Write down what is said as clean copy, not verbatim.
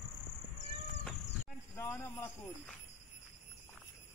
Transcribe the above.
ഇതാണ് നമ്മളെ കോരി.